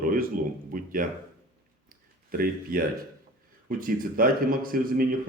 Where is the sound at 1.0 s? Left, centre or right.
Right.